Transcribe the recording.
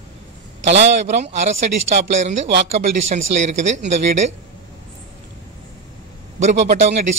தளவாய்புரம் அரசடி ஸ்டாப்பில் இருந்து வாக்கபிள் டிஸ்டன்ஸில் இருக்குது இந்த வீடு. விருப்பப்பட்டவங்க.